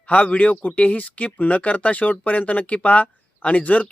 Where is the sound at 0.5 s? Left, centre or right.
Left.